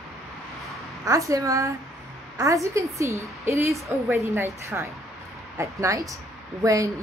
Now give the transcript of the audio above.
عسلامة. As you can see, it is already night time. At night, when